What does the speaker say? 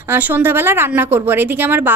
সন্ধ্যাবেলা রান্না করবো। আর এদিকে আমার